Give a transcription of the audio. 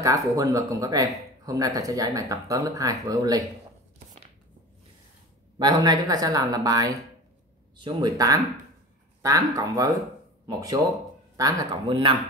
Cả phụ huynh và cùng các em, hôm nay thầy sẽ giải bài tập toán lớp 2 với Oli. Bài hôm nay chúng ta sẽ làm là bài số 18, 8 cộng với một số, 8 là cộng với 5.